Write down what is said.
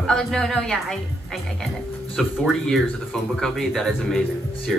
Oh, no, yeah, I get it. So 40 years at the phone book company, that is amazing. Seriously.